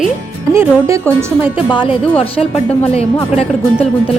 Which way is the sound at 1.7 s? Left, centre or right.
Centre.